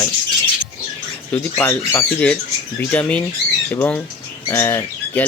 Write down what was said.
যদি পাখিদের ভিটামিন এবং।